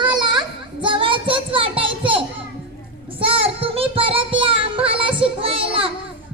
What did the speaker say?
आम्हाला जवळचेच वाटायचे. सर, तुम्ही परत या आम्हाला शिकवायला.